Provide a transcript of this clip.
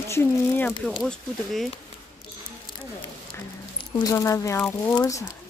Uni, un peu rose poudré. Vous en avez un rose.